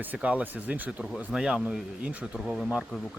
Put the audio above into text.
Пересікалася з наявною іншою торговою маркою в Україні.